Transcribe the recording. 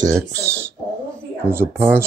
6, there's a